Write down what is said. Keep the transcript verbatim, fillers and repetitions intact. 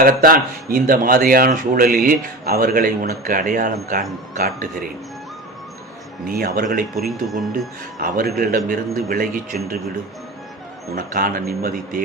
அதற்காகத்தான் இந்த மாதிரியான சூழலில் அவர்களை உனக்கு அடையாளம் காண் காட்டுகிறேன். நீ அவர்களை புரிந்து கொண்டு அவர்களிடமிருந்து விலகிச் சென்று விடு. உனக்கான நிம்மதி.